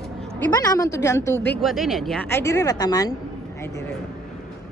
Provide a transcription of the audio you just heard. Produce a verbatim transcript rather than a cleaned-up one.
Di ba naman to diyan tubig? Wa din niya diya? Ay, diri ra taman. Ay, diri.